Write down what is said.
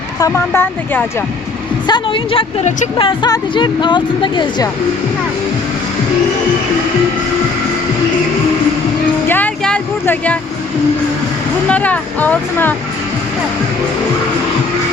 Tamam, ben de geleceğim. Sen oyuncaklara çık, ben sadece altında gezeceğim. Gel gel, burada gel. Bunlara altına.